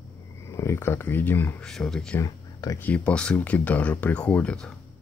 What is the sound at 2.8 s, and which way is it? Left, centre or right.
Speech, centre.